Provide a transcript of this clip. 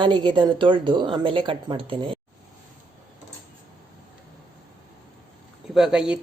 ನಾನೀಗ ಇದನ್ನು ತೊಳೆದು ಆಮೇಲೆ ಕಟ್ ಮಾಡ್ತೇನೆ. ಇವಾಗ ಈ